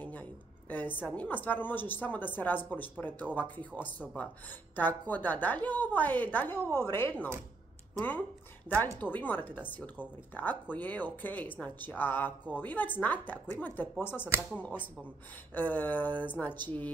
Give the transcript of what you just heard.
Menjaju. Sa njima stvarno možeš samo da se razboliš pored ovakvih osoba. Tako da, da li je ovo vredno? Hm? Da li to vi morate da si odgovorite? Ako je, ok, znači, a ako vi već znate, ako imate posla sa takvom osobom, znači,